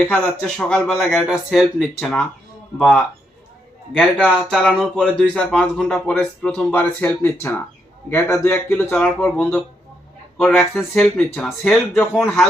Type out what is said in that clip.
দেখা যাচ্ছে সকালবেলা গাড়িটা সেলফ নিচ্ছে না, বা গাড়িটা চালানোর পরে 2-4-5 ঘন্টা পরে প্রথমবারে সেলফ নিচ্ছে না, গাড়িটা 2-1 কিলো চালার পর বন্ধ করে রাখছেন, সেলফ নিচ্ছে না। সেলফ যখন হালকা।